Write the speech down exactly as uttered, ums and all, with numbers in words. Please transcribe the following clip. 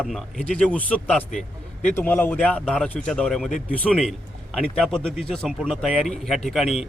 ह्याची जी उत्सुकता असते ते तुम्हाला उद्या धाराशिवच्या दौऱ्यामध्ये दिसून येईल आणि त्या पद्धतीची संपूर्ण तयारी ह्या ठिकाणी.